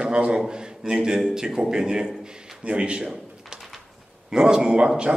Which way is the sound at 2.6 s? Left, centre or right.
Right.